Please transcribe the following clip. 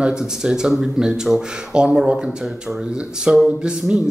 United States and with NATO on Moroccan territory. So this means